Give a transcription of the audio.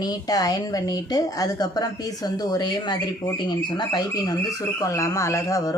நீட்டாக அயன் பண்ணிவிட்டு அதுக்கப்புறம் பீஸ் வந்து ஒரே மாதிரி போட்டிங்கன்னு சொன்னால் பைப்பிங் வந்து சுருக்கம் இல்லாமல் அழகாக வரும்.